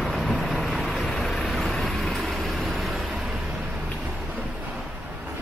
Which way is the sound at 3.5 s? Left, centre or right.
Centre.